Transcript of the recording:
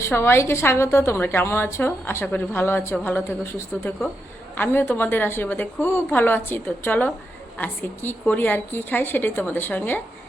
সবাইকে স্বাগত। তোমরা কেমন আছো? আশা করি ভালো আছো। ভালো থেকো, সুস্থ থেকো। আমিও তোমাদের আশীর্বাদে খুব ভালো আছি। তো চলো আজকে কি করি আর কি খাই সেটাই তোমাদের সঙ্গে।